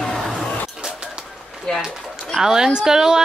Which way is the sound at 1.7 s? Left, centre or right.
Centre.